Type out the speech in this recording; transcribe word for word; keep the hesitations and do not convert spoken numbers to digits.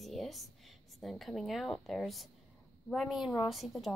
Easiest. So then coming out, there's Remy and Rossi the dog.